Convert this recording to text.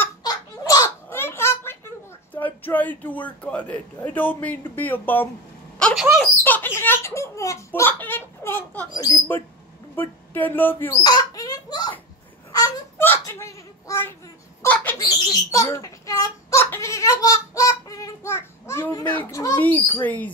I'm trying to work on it. I don't mean to be a bum. But I love you. You make me crazy.